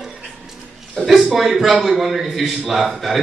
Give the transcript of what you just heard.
At this point, you're probably wondering if you should laugh at that.